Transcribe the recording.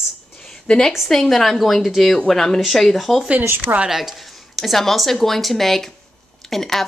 The next thing that I'm going to do when I'm going to show you the whole finished product is I'm also going to make an